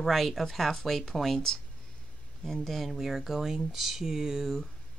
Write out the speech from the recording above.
Right of halfway point. And then we are going to